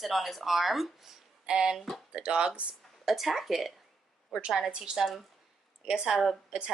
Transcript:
It on his arm, and the dogs attack it. We're trying to teach them, I guess, how to attack.